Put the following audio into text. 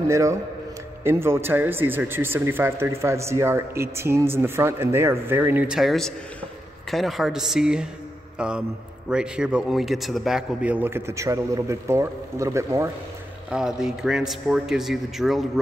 Nitto Invo tires. These are 275/35 ZR18s in the front, and they are very new tires. Kind of hard to see right here, but when we get to the back, we'll be able to look at the tread a little bit more. The Grand Sport gives you the drilled